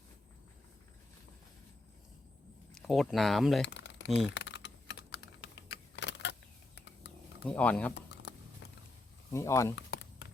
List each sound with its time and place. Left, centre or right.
2.7 s speech: centre
3.7 s a sound: left
4.3 s typing: left
7.4 s speech: centre
9.3 s speech: centre
9.7 s a sound: left